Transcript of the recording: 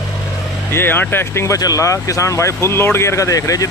ये यहाँ टेस्टिंग पर चल रहा किसान भाई, full load gear का देख रहे।